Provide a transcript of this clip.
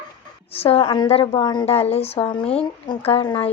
So అందరూ బాగుండాలి స్వామి. ఇంకా నా.